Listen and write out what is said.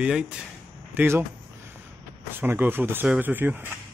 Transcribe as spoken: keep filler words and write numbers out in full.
V eight diesel. Just want to go through the service with you.